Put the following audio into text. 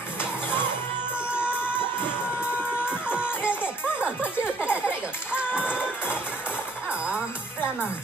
Oh, thank you. Prego. Oh, Brahma.